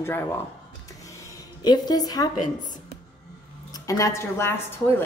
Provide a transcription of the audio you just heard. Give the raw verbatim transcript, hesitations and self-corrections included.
Drywall. If this happens, and that's your last toilet,